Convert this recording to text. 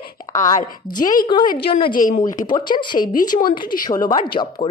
আর যেই গ্রহের জন্য যেই মূলটি পড়ছেন সেই বীজ মন্ত্রটি 16 বার জপ করবেন।